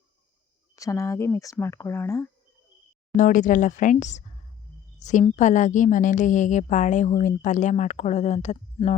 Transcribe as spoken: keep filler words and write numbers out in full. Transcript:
ಚೆನ್ನಾಗಿ ಮಿಕ್ಸ್ ಮಾಡ್ಕೊಳ್ಳೋಣ. ನೋಡಿದ್ರಲ್ಲ ಫ್ರೆಂಡ್ಸ್, ಸಿಂಪಲಾಗಿ ಮನೇಲಿ ಹೇಗೆ ಬಾಳೆ ಹೂವಿನ ಪಲ್ಯ ಮಾಡ್ಕೊಳ್ಳೋದು ಅಂತ.